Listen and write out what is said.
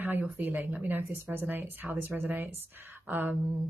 How you're feeling. Let me know if this resonates, how this resonates.